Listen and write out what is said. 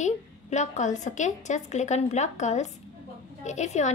Block calls. Okay, just click on block calls. If you want.